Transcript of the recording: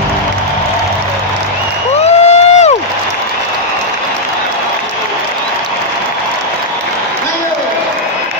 Woo!